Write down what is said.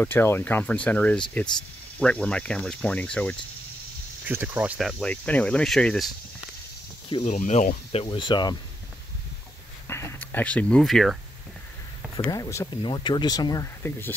Hotel and Conference Center is. It's right where my camera is pointing, so it's just across that lake. But anyway, let me show you this cute little mill that was actually moved here. I forgot it was up in North Georgia somewhere. I think there's a